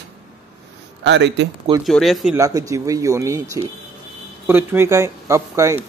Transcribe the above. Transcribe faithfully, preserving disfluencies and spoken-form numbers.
આ રીતે કુલ ચોર્યાસી લાખ જીવયોની છે. પૃથ્વીકાય, અપકાય.